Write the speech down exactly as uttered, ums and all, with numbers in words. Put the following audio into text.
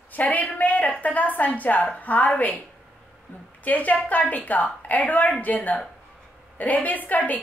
शरीर में रक्त का संचार हार्वे। चेचक का टीका Edward Jenner. Rabies का टीका।